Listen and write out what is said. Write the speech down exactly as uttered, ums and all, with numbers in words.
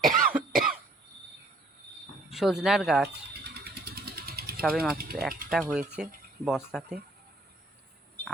সজনার গাছ সবে মাত্র একটা হয়েছে বস্তাতে।